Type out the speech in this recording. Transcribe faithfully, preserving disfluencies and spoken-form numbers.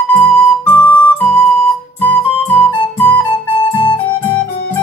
(no speech)